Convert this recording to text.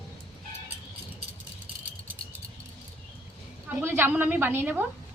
সবগুলো জামুন আমি বানিয়ে নেব।